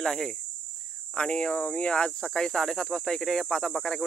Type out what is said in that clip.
आहे. आणि मी आज सकाळी 7:30 वाजता इकडे पाचा बकरा घेऊन.